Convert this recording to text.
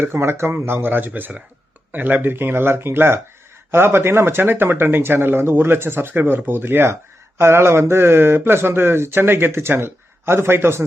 வணக்கம். நான் உங்கள் ராஜு பேசுகிறேன். எல்லாம் எப்படி இருக்கீங்க? நல்லா இருக்கீங்களா? அதாவது பார்த்தீங்கன்னா நம்ம சென்னை தமிழ் ட்ரெண்டிங் சேனலில் வந்து 1 லட்சம் சப்ஸ்கிரைபர் வரப்போகுது இல்லையா? அதனால் வந்து ப்ளஸ் வந்து சென்னை கெத்து சேனல் அது 5000.